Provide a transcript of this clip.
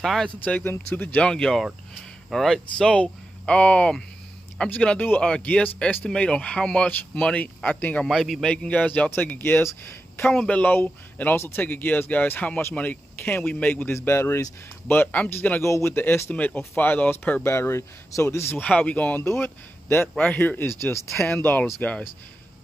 Time to take them to the junkyard. All right, so I'm just gonna do a guess estimate on how much money I think I might be making, guys. Y'all take a guess, comment below, and also take a guess, guys, how much money can we make with these batteries. But I'm just gonna go with the estimate of $5 per battery. So this is how we gonna do it. That right here is just $10, guys.